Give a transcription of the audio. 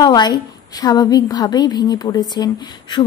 হওয়ায় স্বাভাবিকভাবেই ভেঙে পড়েছেন।